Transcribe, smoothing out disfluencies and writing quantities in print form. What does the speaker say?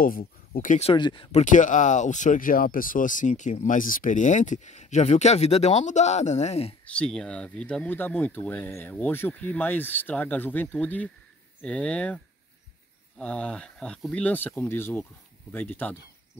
O que que o senhor diz? Porque o senhor que já é uma pessoa assim que mais experiente, já viu que a vida deu uma mudada, né? Sim, a vida muda muito. Hoje o que mais estraga a juventude é a comilança, como diz o velho ditado.